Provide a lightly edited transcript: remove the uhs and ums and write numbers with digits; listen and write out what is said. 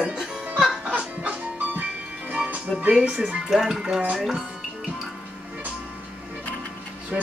The base is done, guys. So